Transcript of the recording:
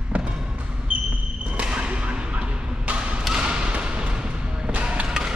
慢啲，慢啲，慢啲。